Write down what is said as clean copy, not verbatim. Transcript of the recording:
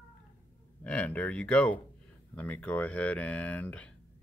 And there you go. Let me go ahead and